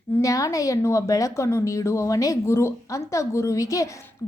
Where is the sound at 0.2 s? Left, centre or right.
Left.